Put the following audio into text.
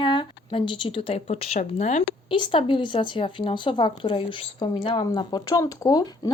Będzie Ci tutaj potrzebne. I stabilizacja finansowa, o której już wspominałam na początku.